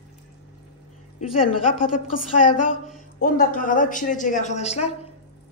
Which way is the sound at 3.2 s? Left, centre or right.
Left.